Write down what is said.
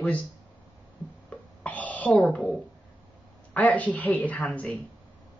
Was horrible. I actually hated Hansi.